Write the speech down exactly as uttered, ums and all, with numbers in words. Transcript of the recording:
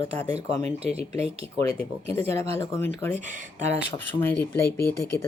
তাদের কমেন্টের রিপ্লাই কী করে দেবো? কিন্তু যারা ভালো কমেন্ট করে তারা সবসময় রিপ্লাই পেয়ে থাকে। তো।